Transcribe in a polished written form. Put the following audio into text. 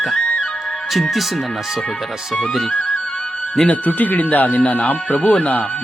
ಚಿಂತಿಸು ನನ್ನ ಸಹೋದರ ಸಹೋದರಿ, ನಿನ್ನ ತುಟಿಗಳಿಂದ ನಿನ್ನ ಪ್ರಭುವನ್ನ.